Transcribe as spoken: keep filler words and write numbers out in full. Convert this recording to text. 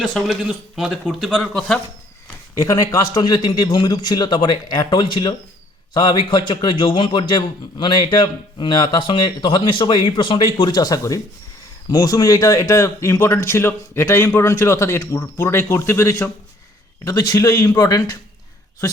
সবগুলো কিন্তু তোমাদের করতে পারার কথা। এখানে কাস্ট অঞ্চলে তিনটি ভূমিরূপ ছিল, তারপরে অ্যাটল ছিল, স্বাভাবিক ক্ষয়চক্রের যৌবন পর্যায়ে, মানে এটা তার সঙ্গে তহত মিশ্র বা এই প্রশ্নটাই করেছে আশা করি। মৌসুমি এটা এটা ইম্পর্ট্যান্ট ছিল, এটা ইম্পর্ট্যান্ট ছিল, অর্থাৎ পুরোটাই করতে পেরেছ, এটা তো ছিলই ইম্পর্ট্যান্ট।